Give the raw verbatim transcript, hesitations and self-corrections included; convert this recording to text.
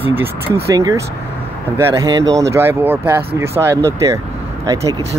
Using just two fingers. I've got a handle on the driver or passenger side. Look there. I take it to